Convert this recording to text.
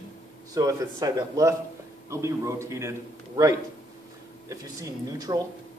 So if it's set at left, it'll be rotated right. If you see neutral,